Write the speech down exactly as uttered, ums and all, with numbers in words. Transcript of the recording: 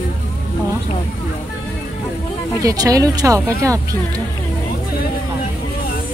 Ờ. Bây giờ chơi lúc trò có cho phì cho.